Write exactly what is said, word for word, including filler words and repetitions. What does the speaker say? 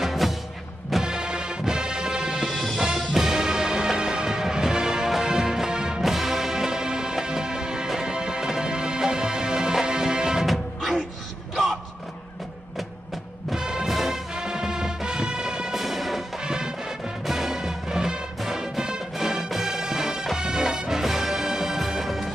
Great Scott!